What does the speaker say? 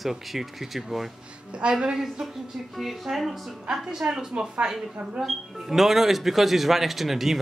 So cute, cutie boy. I know he's looking too cute. I think Shine looks more fat in the camera. No, no, it's because he's right next to Nadeem.